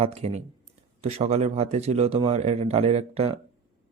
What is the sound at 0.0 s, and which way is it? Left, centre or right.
A man's voice, right.